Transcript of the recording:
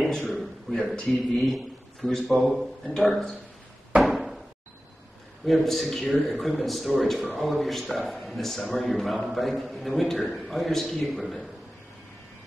Games room. We have TV, foosball, and darts. We have secure equipment storage for all of your stuff. In the summer, your mountain bike. In the winter, all your ski equipment.